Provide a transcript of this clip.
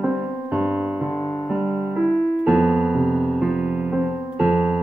(no speech)